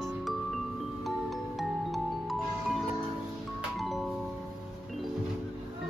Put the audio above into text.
(no speech)